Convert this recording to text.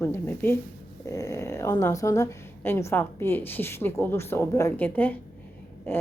Deme bir. Ondan sonra en ufak bir şişlik olursa o bölgede.